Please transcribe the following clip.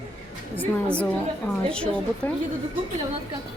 Знизу чоботи. Їду до Купеля, вона така.